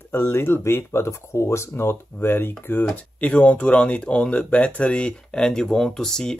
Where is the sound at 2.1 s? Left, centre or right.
Left.